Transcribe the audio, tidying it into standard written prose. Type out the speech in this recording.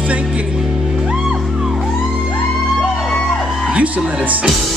Thinking. You should let it slide.